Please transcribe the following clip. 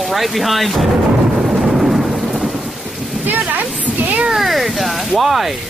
Right behind you. Dude, I'm scared. Why?